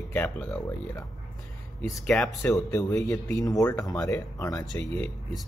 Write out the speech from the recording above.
Cap लगा हुआ है, ये रहा। इस कैप से होते हुए ये 3 वोल्ट हमारे आना चाहिए इस।